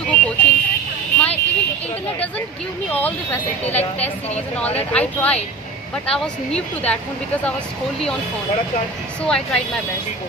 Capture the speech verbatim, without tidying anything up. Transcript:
To go coaching. My even internet doesn't give me all the facility like test series and all that. I tried, but I was new to that phone because I was wholly on phone. So I tried my best.